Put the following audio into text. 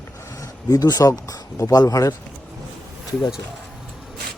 বিদূষক গোপাল ভাঁড়ের, ঠিক আছে।